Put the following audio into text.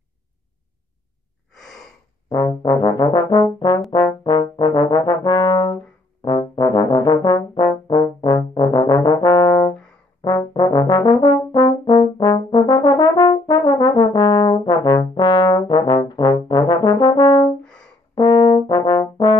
(no speech)